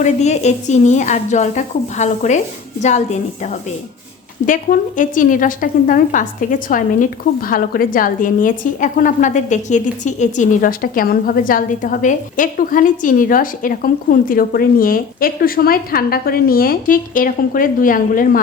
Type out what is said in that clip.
করে দিয়ে এই চিনি আর জলটা খুব ভালো করে জাল দিয়ে নিতে হবে। দেখুন, এই চিনির রসটা কিন্তু আমি 5 থেকে 6 মিনিট খুব ভালো করে জাল দিয়ে নিয়েছি। এখন আপনাদের দেখিয়ে দিচ্ছি এই চিনির রসটা কেমনভাবে জাল দিতে হবে। একটুখানি চিনির রস এরকম খুন্তির ওপরে নিয়ে একটু সময় ঠান্ডা করে নিয়ে ঠিক এরকম করে দুই আঙ্গুলের।